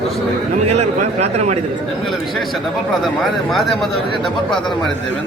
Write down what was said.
ನಮಗೆಲ್ಲರೂ ಪ್ರಾರ್ಥನೆ ಮಾಡಿದರು. ನಿಮಗೆಲ್ಲ ವಿಶೇಷ ಡಬಲ್ ಪ್ರಾರ್ಥನೆ ಮಾಡಿ, ಮಾಧ್ಯಮದವರಿಗೆ ಡಬಲ್ ಪ್ರಾರ್ಥನೆ ಮಾಡಿದ್ದೇವೆ.